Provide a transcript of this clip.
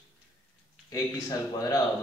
X al cuadrado.